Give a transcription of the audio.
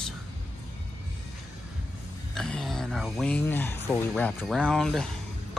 And our wing fully wrapped around.